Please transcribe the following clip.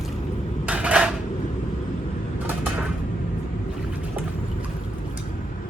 (no speech)